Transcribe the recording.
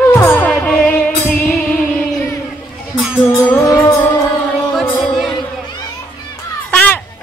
তার।